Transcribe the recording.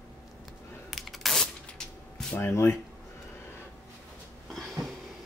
Finally.